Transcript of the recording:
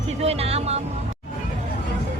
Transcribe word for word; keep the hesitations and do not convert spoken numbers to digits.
જોઈને આમ આમ.